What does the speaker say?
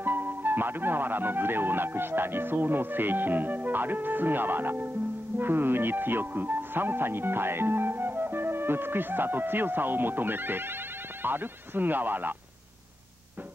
丸瓦のズレをなくした理想の製品、アルプス瓦。風雨に強く寒さに耐える。美しさと強さを求めてアルプス瓦。